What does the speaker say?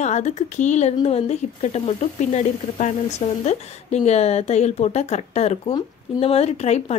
அதுக்கு கீழேருந்து வந்து ஹிப் கட்டை மட்டும் பின்னாடி இருக்கிற பேனல்ஸில் வந்து நீங்கள் தையல் போட்டால் கரெக்டாக இருக்கும். இந்த மாதிரி ட்ரை.